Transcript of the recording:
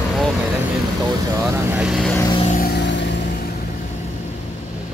អូថ្ងៃនេះមានម៉ូតូច្រើនណាស់ថ្ងៃ។